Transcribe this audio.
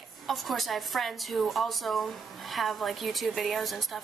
Of course, I have friends who also have like YouTube videos and stuff.